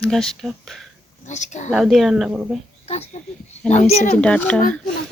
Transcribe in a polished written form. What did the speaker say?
ঘাস কাপ লাউ দিয়ে রান্না করবে। এখানে হচ্ছে যে ডাটা।